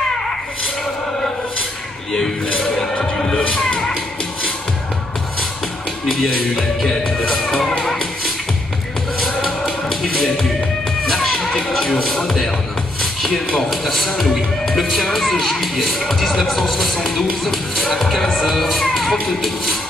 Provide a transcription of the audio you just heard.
Il y a eu la quête du logement. Il y a eu la quête de la forme. Il y a eu l'architecture moderne qui est morte à Saint-Louis le 15 juillet 1972 à 15h32.